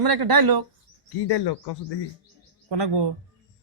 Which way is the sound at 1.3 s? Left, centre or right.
Left.